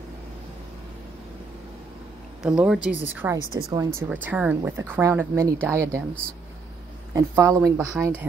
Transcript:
The Lord Jesus Christ is going to return with a crown of many diadems, and following behind him.